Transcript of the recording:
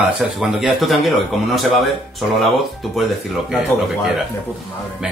Sergio, cuando quieras, tú tranquilo, que como no se va a ver, solo la voz, tú puedes decir lo que quieras. De puta madre.